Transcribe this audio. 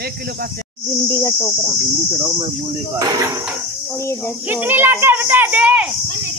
1 kilo का भिंडी का टोकरा। भिंडी चढ़ाओ मैं बोले और ये कितनी लाख है बता दे।